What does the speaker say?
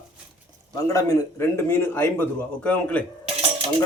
வங்கடா மீன் 2 மீன் 50 ரூபா. ஓகே மக்களே.